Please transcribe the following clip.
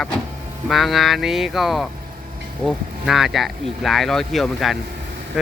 มางานนี้ก็ โอ้น่าจะอีกหลายร้อยเที่ยวเหมือนกัน